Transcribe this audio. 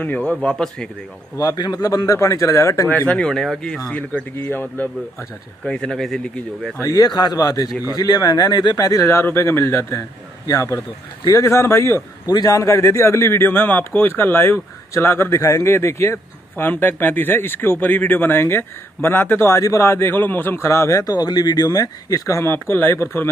नहीं होगा, वापस फेंक देगा वो। वापस मतलब अंदर पानी चला जाएगा टंकी में। ऐसा नहीं होने का कि सील कट गई या मतलब कहीं से ना कहीं से लीकेज हो गया। हाँ, ये खास बात है इसकी, इसीलिए महंगा है, नहीं तो 35,000 रुपए के मिल जाते हैं यहाँ पर। तो ठीक है किसान भाइयों, पूरी जानकारी दे दी। अगली वीडियो में हम आपको इसका लाइव चलाकर दिखाएंगे। ये देखिए फार्म टैग 35 है, इसके ऊपर ही वीडियो बनाएंगे। बनाते तो आज ही, पर आज देख लो मौसम खराब है, तो अगली वीडियो में इसका हम आपको लाइव परफॉर्मेंस।